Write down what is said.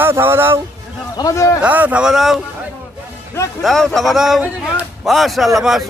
দাও থাবা দাও, দাও থাবা দাও, দাও থাবা দাও। মাশাআল্লাহ।